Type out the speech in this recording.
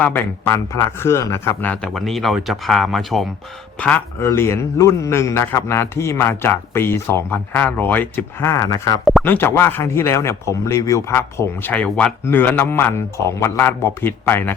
มาแบ่งปันพระเครื่องนะครับนะแต่วันนี้เราจะพามาชมพระเหรียญรุ่นหนึ่งนะครับนะที่มาจากปี 2515 นะครับเนื่องจากว่าครั้งที่แล้วเนี่ยผมรีวิวพระผงชัยวัฒน์เนื้อน้ำมันของวัดลาดบพิตรไปนะ